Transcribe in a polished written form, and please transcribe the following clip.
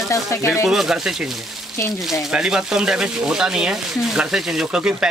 बिल्कुल वो घर से चेंज है, चेंज हो जाएगा। पहली बात तो हम डैमेज होता नहीं है, घर से चेंज हो, क्योंकि।